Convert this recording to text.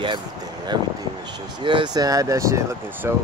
Everything was just, you know what I'm saying? I had that shit looking so